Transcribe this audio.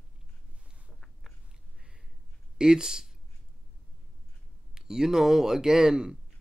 It's, you know, again,